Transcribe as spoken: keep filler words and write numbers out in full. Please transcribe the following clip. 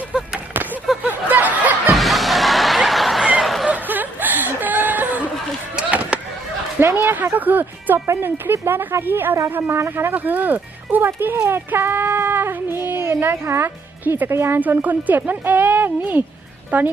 และนี่นะคะก็คือจบเป็นหนึ่งคลิปแล้วนะคะ ที่เราทำมานะคะนั่นก็คือ อุบัติเหตุค่ะ นี่นะคะ ขี่จักรยานชนคนเจ็บนั่นเองนี่ ตอนนี้